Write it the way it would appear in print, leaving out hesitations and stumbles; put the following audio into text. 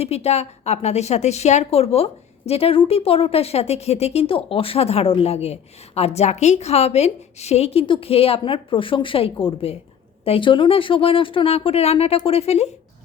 রেসিপিটা আপনাদের সাথে শেয়ার করব, যেটা রুটি পরোটার সাথে খেতে কিন্তু অসাধারণ লাগে, আর যাকেই খাওয়াবেন সেই কিন্তু খেয়ে আপনার প্রশংসাই করবে। তাই চলুন আর সময় নষ্ট না করে রান্নাটা করে ফেলি।